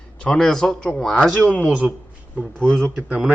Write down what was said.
전에서 조금 아쉬운 모습을 보여줬기 때문에.